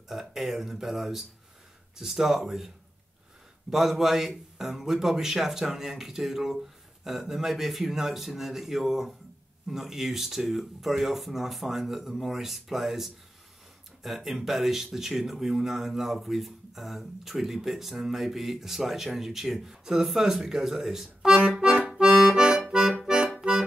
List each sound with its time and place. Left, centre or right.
0.1 s speech: centre
3.7 s speech: centre
20.1 s accordion: centre